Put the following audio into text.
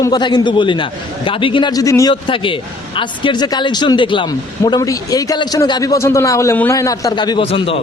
কথা কিন্তু বলি না। গাভী কেনার যদি নিয়ত থাকে, আজকের যে কালেকশন দেখলাম, মোটামুটি এই কালেকশনে গাভী পছন্দ না হলে মনে হয় না আর তার গাভী পছন্দ হবে।